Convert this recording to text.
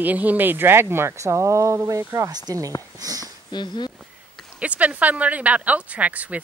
And he made drag marks all the way across, didn't he? Mm-hmm. It's been fun learning about elk tracks with